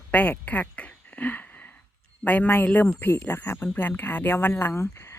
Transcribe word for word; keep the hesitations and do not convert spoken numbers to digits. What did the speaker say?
แปลกค่ะ ใบไม้เริ่มผลิแล้วค่ะเพื่อนๆค่ะ เดี๋ยววันหลัง